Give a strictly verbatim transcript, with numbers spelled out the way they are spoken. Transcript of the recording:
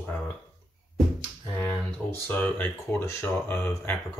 Have it. And also a quarter shot of apricot.